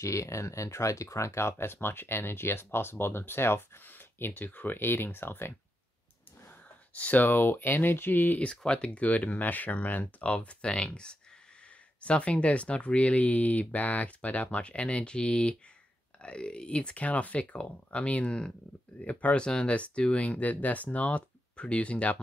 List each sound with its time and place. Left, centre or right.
0.0 s speech: left
4.3 s speech: left
6.9 s speech: left
8.4 s speech: left